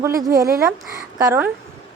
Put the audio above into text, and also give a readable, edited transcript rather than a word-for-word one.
ধুয়ে নিলাম, কারণ।